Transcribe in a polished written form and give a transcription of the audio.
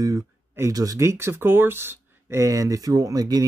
Ageless Geeks, of course. And if you're wanting to get